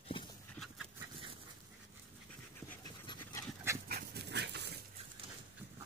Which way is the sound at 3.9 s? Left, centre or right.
Right.